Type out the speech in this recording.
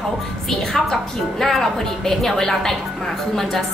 เขาสีเข้ากับผิวหน้าเราพอดีเป๊ะเนี่ยเวลาแต่งออกมาคือมันจะ